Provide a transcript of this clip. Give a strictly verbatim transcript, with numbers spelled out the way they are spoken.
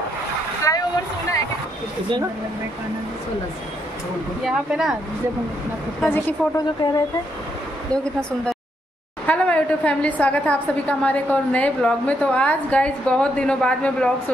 Flyover सुना है। सोलह सौ। यहाँ पे ना जब हम अपना जी की फोटो जो कह रहे थे, देखो कितना सुंदर। Hello my YouTube family, स्वागत है आप सभी का हमारे एक और नए ब्लॉग में। तो आज गाइस बहुत दिनों बाद में ब्लॉग।